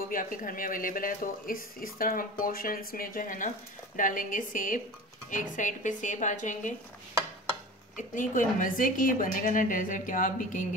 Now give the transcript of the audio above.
भी आपके घर में अवेलेबल है। तो इस तरह हम पोर्शंस में जो है ना डालेंगे सेब, एक साइड पे सेब आ जाएंगे। इतनी कोई मज़े की ये बनेगा ना डेजर्ट कि आप भी कहेंगे।